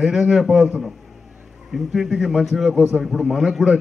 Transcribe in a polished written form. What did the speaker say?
ధైర్యంగా చెప్పగలుగుతున్నాం, ఇంటింటికి మంచినీళ్ళ కోసం ఇప్పుడు మనకు కూడా.